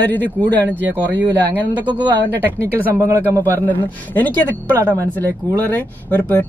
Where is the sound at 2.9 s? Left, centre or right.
Right.